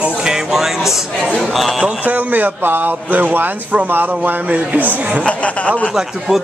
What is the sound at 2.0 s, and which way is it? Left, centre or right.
Speech, right.